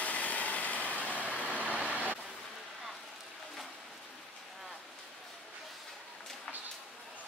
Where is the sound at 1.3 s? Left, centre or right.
Right.